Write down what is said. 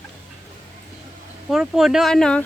Puro puno, ano?